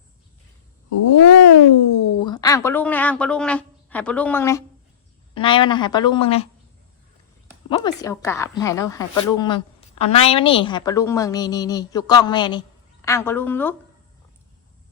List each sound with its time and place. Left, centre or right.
0.9 s cat: left
2.2 s a woman's voice: centre
7.7 s a woman's voice: centre